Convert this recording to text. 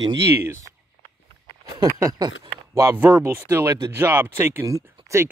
Years. While Verbal's still at the job taking